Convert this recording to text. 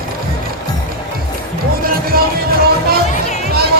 3.5 kilometre ഓട്ടം.